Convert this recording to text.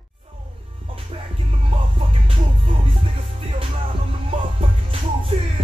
I'm back in the motherfucking booth. These niggas still lying on the motherfucking truth.